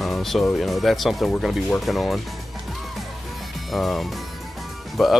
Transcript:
So, you know, that's something we're going to be working on. But